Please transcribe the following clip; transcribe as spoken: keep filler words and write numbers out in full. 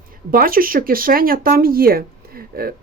Бачу, що кишеня там є.